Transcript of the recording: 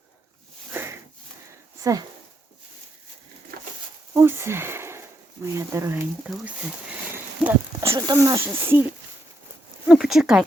Все. Усе, моя дорогенька, усе. Так, що там наша сіль? Ну, почекай.